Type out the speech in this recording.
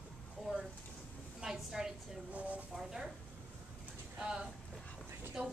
Or might start it to roll farther. The